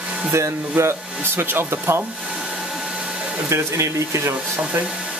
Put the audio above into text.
Then we'll switch off the pump if there is any leakage or something.